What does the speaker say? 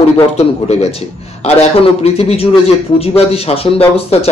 পরিবর্তন ঘটে গেছে। আর এখনও পৃথিবী জুড়ে যে পুঁজিবাদী শাসন ব্যবস্থা।